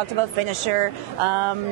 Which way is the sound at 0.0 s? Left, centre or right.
Right.